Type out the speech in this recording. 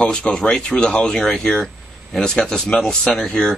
Post goes right through the housing right here, and it's got this metal center here.